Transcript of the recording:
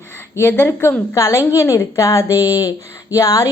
எதற்கும் கலங்கி நிற்காதே. யாரின்.